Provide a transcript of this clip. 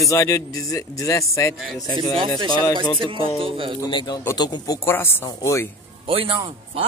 Episódio 17 do Sérgio na escola junto com o Negão. Eu tô com pouco coração. Oi. Oi, não.